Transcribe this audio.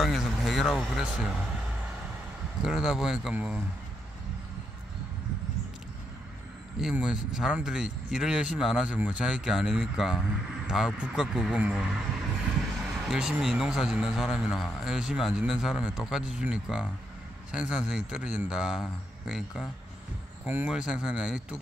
에서 해결하고 그랬어요. 그러다 보니까 뭐 이 뭐 사람들이 일을 열심히 안 하죠. 뭐 자기 게 아니니까 다 국가 거고 뭐 열심히 농사 짓는 사람이나 열심히 안 짓는 사람이 똑같이 주니까 생산성이 떨어진다. 그러니까 곡물 생산량이 뚝.